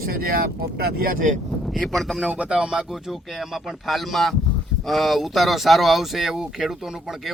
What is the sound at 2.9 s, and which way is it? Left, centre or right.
Speech, centre.